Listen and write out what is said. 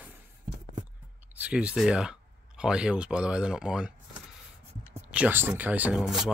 Excuse the high heels, by the way, they're not mine. Just in case anyone was wondering.